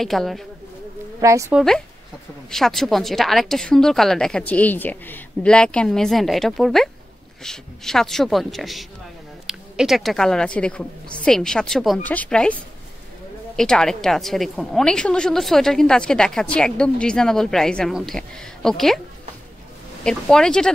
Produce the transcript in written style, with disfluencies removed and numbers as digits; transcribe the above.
Colour, price পড়বে 750। এটা আরেকটা সুন্দর কালার দেখাচ্ছি, এই যে black and magenta, এটা পড়বে 750। এটা একটা কালার আছে দেখুন, সেম 750 প্রাইস। এটা আরেকটা আছে দেখুন, অনেক সুন্দর সুন্দর সোয়েটার কিন্তু আজকে দেখাচ্ছি একদম রিজনেবল প্রাইসের মধ্যে। ওকে, এরপরে যেটা।